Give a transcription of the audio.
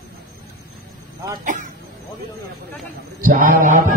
4-8।